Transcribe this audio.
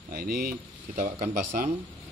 Nah, ini kita akan pasang.